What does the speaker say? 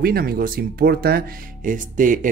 Amigos, importa.